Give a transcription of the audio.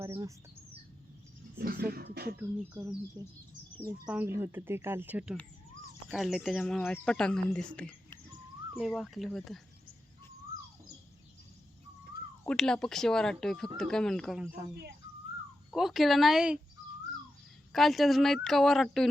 अरे मस्त असं स्वच्छ छटून हे करून हे लय पांगलं होतं ते काल छटून काढले, त्याच्यामुळे वाईस पटांगण दिसतंय. लय वाकलं होतं. कुठला पक्षी वराटतोय फक्त कमेंट करून सांगा. कोकिळा नाही, कालच्या धरणं इतका वराटतोय.